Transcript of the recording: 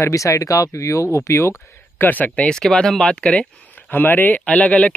Herbicide का उपयोग कर सकते हैं। इसके बाद हम बात करें हमारे अलग अलग